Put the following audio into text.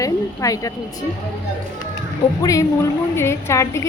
বাড়িটা তুলছি। ওপরে মূল মন্দিরে চারদিকে।